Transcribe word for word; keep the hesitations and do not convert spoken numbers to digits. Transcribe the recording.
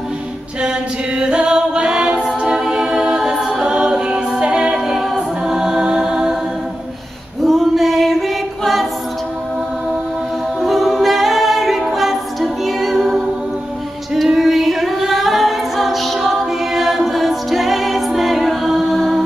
Turn to the west to view the slowly setting sun. Who may request, who may request of you to realize how short the endless days may run?